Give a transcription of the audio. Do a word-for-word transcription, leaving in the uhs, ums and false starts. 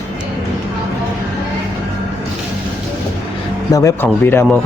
หน้าเว็บของ Vidamo.